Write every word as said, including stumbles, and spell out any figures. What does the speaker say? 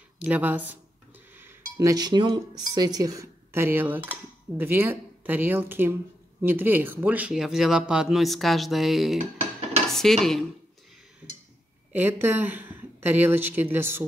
Для вас. Начнем с этих тарелок. Две тарелки, не две, их больше, я взяла по одной с каждой серии. Это тарелочки для супа.